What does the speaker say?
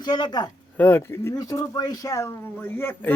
केलं का? हां. 20 रुपये एक.